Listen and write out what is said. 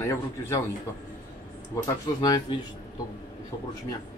Я в руки взял, и никто. Вот так что знает, видишь, то еще круче меня.